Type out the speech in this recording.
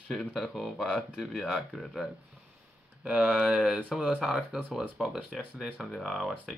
I hope to be accurate, right? Some of those articles was published yesterday, something I was.